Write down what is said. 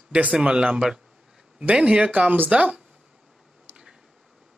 decimal number. Then here comes the